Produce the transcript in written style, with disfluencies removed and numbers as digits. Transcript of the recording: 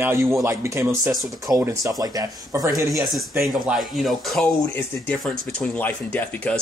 You like became obsessed with the code and stuff like that. But for him, he has this thing of like, you know, code is the difference between life and death, because